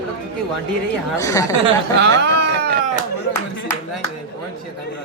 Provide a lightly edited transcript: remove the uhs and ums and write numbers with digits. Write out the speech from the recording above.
કે વાંઢી રહી હારું લાગે. હા, બરોબર છે. નહીં, નહીં, પોઈન્ટ છે તારી.